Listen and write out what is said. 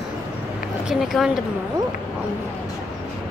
We're gonna go in the mall.